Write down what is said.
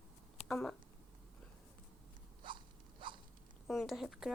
Ama oyunda hep.